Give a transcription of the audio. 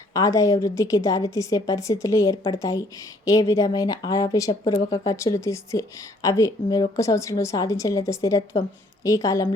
ఆదాయ వృద్ధికి దారితీసే పరిస్థితులు ఏర్పడతాయి. ఏ విధమైన ఆవేశపూర్వక ఖర్చులు తీస్తే అవి మీరు ఒక్క సంవత్సరంలో సాధించలేనంత స్థిరత్వం ఈ కాలంలో.